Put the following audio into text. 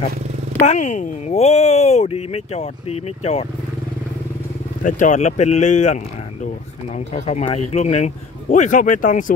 ครับ ปังโว้ดีไม่จอดดีไม่จอด ถ้าจอดแล้วเป็นเรื่องดูน้องเขาเข้ามาอีกลูกหนึ่งอุ้ยเข้าไปตองส